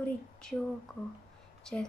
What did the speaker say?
Fuori gioco. Cioè.